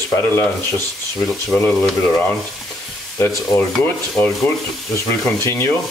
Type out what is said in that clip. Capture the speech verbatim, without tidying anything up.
Spatula and just swirl, swirl it a little bit around. That's all good, all good. This will continue.